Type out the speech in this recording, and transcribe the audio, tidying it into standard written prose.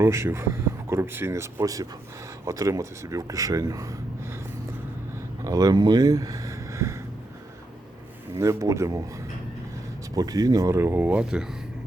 Гроші в корупційний спосіб отримати собі в кишеню. Але ми не будемо спокійно реагувати.